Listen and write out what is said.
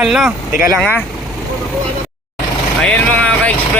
No? Teka lang ha. Ayan mga ka-expert.